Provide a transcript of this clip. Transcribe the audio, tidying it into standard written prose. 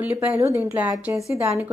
ఉల్లిపాయలు దీంట్లో యాడ్ చేసి దాన్ని